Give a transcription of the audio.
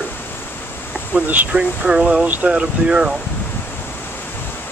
When the string parallels that of the arrow.